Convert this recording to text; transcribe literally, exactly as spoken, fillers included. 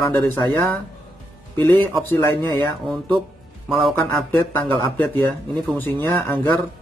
Dari saya, pilih opsi lainnya ya untuk melakukan update tanggal update ya. Ini fungsinya agar